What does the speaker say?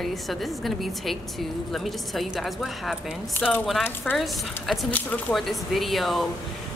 So this is gonna be take two. Let me just tell you guys what happened. So when I first attempted to record this video,